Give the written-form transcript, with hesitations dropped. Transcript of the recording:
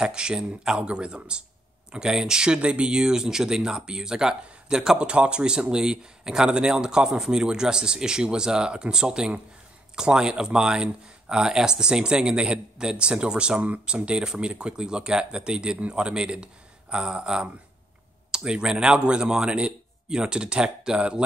Detection algorithms. Okay, and should they be used and should they not be used? I did a couple talks recently, and kind of the nail in the coffin for me to address this issue was a consulting client of mine asked the same thing, and they'd sent over some data for me to quickly look at that they did an automated, they ran an algorithm on, and it, to detect